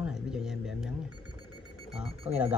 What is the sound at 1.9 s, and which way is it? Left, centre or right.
Speech, right.